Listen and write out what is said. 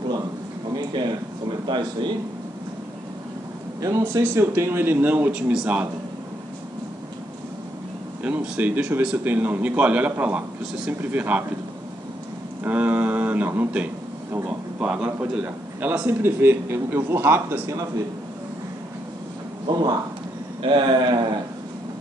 Plano. Alguém quer comentar isso aí? Eu não sei se eu tenho ele não otimizado. Eu não sei. Deixa eu ver se eu tenho ele não. Nicole, olha pra lá, que você sempre vê rápido. Ah, não, não tem. Então, ó, agora pode olhar. Ela sempre vê. Eu vou rápido assim, ela vê. Vamos lá.